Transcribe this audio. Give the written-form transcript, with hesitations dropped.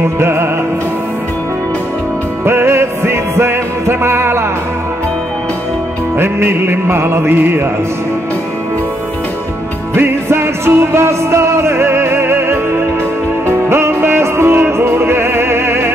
Nudda, petzi zente mala e milli maladias. Fintzas su pastore non b'est prus.